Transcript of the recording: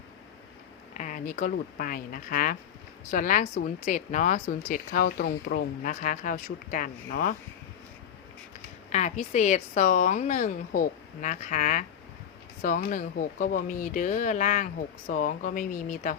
นี่ก็หลุดไปนะคะ ส่วนล่าง 07 เนาะ07 เข้าตรงๆนะคะ เข้าชุดกันเนาะ พิเศษ 216 นะคะ 216 ก็บ่มีเด้อล่าง 62 ก็ไม่มีมีแต่